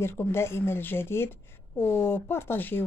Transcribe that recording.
ديالكم دائما الجديد، وبارطاجيو.